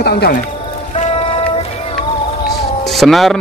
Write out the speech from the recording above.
Tak uncal nih. Senar.